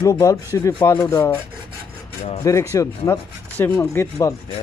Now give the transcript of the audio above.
Flow valve should be follow the direction, not same gate valve.